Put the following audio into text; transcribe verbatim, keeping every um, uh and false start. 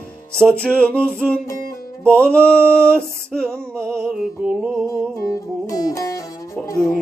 Saçın uzun bağlasınlar kolumu. Fadımam.